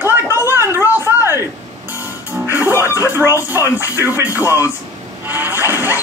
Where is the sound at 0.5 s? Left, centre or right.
Right.